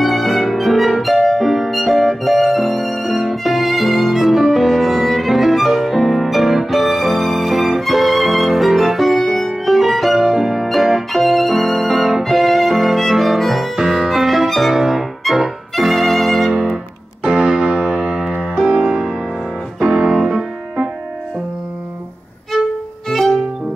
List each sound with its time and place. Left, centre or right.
0.0 s music: centre
17.2 s music: centre
22.5 s violin: centre
23.0 s music: centre